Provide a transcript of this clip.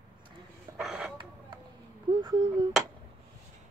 Woohoo!